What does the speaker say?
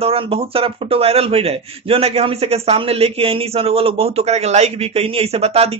दौरान बहुत सारा फोटो वायरल भइल रहे, जो ना कि हम इसे के सामने लेके आईनी सन, वो लोग बहुत ओकरा के लाइक भी कईनी। ऐसे बता दी।